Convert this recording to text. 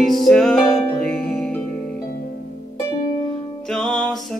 Se brille dans sa.